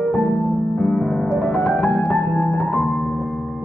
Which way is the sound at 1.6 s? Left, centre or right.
Left.